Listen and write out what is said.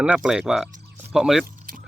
น่าแปลกว่าเพาะเมล็ด